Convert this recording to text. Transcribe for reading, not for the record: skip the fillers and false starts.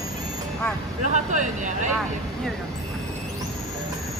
Rahat oynaýar, aý.